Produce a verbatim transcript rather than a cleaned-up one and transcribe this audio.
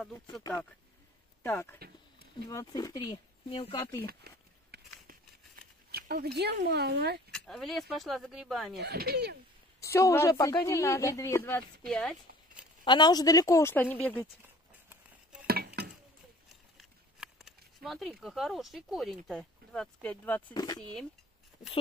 Кладутся так. Так, двадцать три мелкоты. А где мама? В лес пошла за грибами. Все уже, пока не надо. И две, двадцать пять. Она уже далеко ушла, не бегайте. Смотри-ка, хороший корень-то. двадцать пять, двадцать семь.